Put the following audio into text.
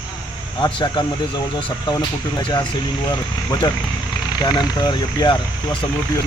आठ शाखांमध्ये जवळजवळ 57 कोटी रुपयाच्या सेविंगवर बचत, त्यानंतर FDR किंवा समृद्धी.